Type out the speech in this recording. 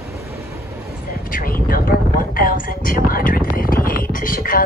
Train number 1258 to Chicago.